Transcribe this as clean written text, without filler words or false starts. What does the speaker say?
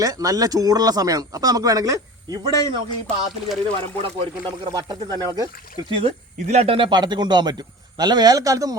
നല്ല ചൂടുള്ള സമയമാണ്. അപ്പോൾ നമുക്ക് വേണമെങ്കിൽ ഇവിടെയും നമുക്ക് ഈ പാത്തിൽ ചെറിയൊരു വരമ്പൂടെ കോരിക്കൊണ്ട് നമുക്ക് വട്ടത്തിൽ തന്നെ നമുക്ക് കൃഷി ചെയ്ത് ഇതിലായിട്ട് തന്നെ പടത്തി കൊണ്ടുപോകാൻ പറ്റും. നല്ല വേനൽക്കാലത്ത്.